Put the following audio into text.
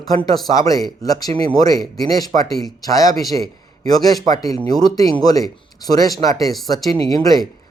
Nilakanth Sable, Lakshmi More, Dinesh Patil, Chhaya Bhise, Yogesh Patil, Nivrutti Ingole, Suresh Nathe, Sachin Ingale.